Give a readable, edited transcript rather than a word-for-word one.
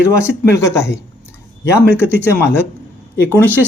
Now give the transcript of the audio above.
निर्वासित मिळकत आहे. या मिळकतीचे मालक 1900.